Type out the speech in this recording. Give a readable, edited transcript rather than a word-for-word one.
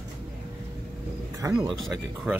Kind of looks like it crushed.